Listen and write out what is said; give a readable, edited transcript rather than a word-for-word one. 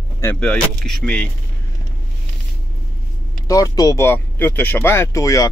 Ebbe a jó kis mély tartóba, 5-ös a váltója.